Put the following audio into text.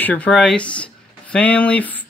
Fisher-Price Family.